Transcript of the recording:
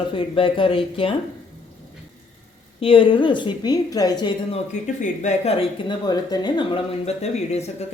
Feedback അറിയിക്കുക. ഈ ഒരു റെസിപ്പി ട്രൈ ചെയ്ത് നോക്കിയിട്ട് ഫീഡ്ബാക്ക് അറിയിക്കുന്ന പോലെ തന്നെ നമ്മളെ മുൻപത്തെ വീഡിയോസൊക്കെ.